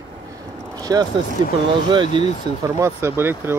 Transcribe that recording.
В частности, продолжаю делиться информацией об электро.